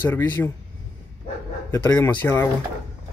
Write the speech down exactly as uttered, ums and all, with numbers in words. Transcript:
Servicio. Ya trae demasiada agua.